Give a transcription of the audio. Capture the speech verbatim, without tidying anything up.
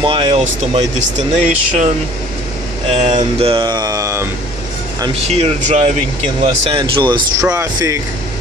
Miles to my destination, and um, I'm here driving in Los Angeles traffic.